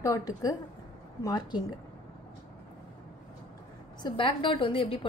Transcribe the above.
டாட்டுக்கு marking. So back dot வந்து எப்படி